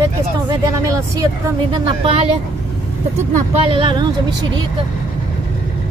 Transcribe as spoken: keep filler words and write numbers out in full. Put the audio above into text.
Que estão vendendo a melancia, estão vendendo na palha. Tá tudo na palha, laranja, mexerica.